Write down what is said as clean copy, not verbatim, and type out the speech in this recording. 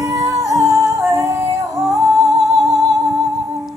Her way home.